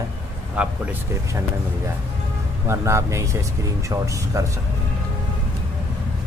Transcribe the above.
आपको डिस्क्रिप्शन में मिल जाए, वरना आप यहीं से स्क्रीनशॉट्स कर सकते हैं।